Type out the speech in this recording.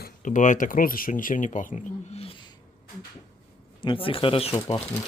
То бывают так розы, что ничем не пахнут. Ну, ці хорошо пахнут.